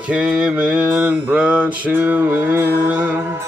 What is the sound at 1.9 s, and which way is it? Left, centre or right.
Mantra, right.